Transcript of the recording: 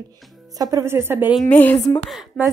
Só pra vocês saberem mesmo, mas